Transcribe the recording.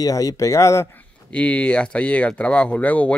Ahí pegadas y hasta ahí llega el trabajo. Luego